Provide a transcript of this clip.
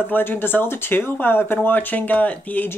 Legend of Zelda 2. I've been watching the